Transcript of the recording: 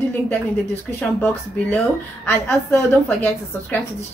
Link them in the description box below, and also don't forget to subscribe to this.